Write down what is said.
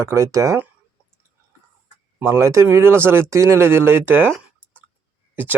అక్కడైతే మనల్ని అయితే వీడియోలో సరిగ్గా తీయలేదు వీళ్ళైతే.